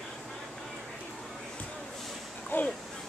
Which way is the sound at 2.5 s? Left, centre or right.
Left.